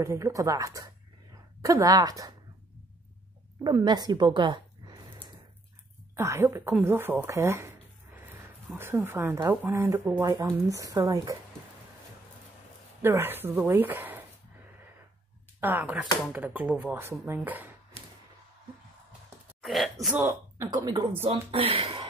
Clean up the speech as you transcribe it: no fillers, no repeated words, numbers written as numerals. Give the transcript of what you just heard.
Look at that. Look at that. What a messy bugger. Oh, I hope it comes off okay. I'll soon find out when I end up with white hands for like the rest of the week. Oh, I'm gonna have to go and get a glove or something. Okay, so I've got my gloves on.